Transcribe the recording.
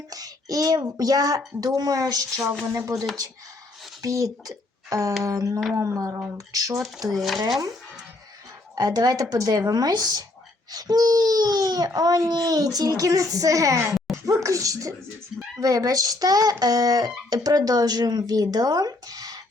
І я думаю, що вони будуть під номером 4. Давайте подивимось. Ні, о ні, тільки не це. Виключте. Вибачте, продовжуємо відео.